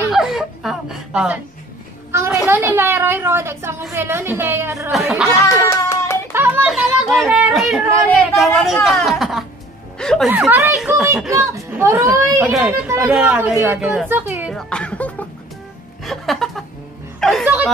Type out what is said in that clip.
Ang relo ni Leroy Rolex. Ang relo ni Leroy. Tama talaga, Leroy Rolex. Tama na ito. Aray ko, wait lang. Aray, ano talaga ako dito. Ang sakit. Ang sakit.